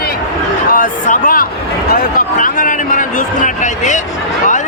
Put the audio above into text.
సభ ఆ యొక్క ప్రాంగణాన్ని మనం చూసుకున్నట్లయితే.